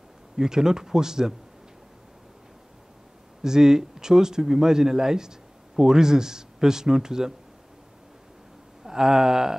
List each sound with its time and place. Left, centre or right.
0.4 s speech: centre
3.4 s speech: centre
8.8 s a sound: centre